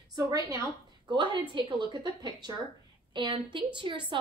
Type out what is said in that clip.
So right now, go ahead and take a look at the picture and think to yourself,